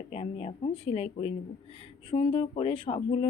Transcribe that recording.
আমি এখন সেলাই করে নেব সুন্দর করে সবগুলো।